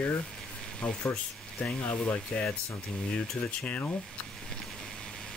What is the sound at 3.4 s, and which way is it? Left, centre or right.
Speech, left.